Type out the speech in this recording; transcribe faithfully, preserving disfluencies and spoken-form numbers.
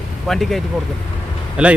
വണ്ടി കയറ്റി കൊടുക്കുന്നത്. അല്ല.